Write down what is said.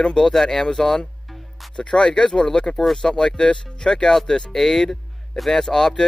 Get them both at Amazon. So try, if you guys are looking for something like this, check out this AIDE Advanced Optics.